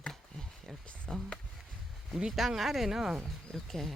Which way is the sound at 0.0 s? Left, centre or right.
Centre.